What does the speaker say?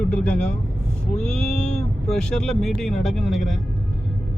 விட்டுருக்காங்க. ஃபுல் ப்ரெஷரில் மீட்டிங் நடக்குன்னு நினைக்கிறேன்.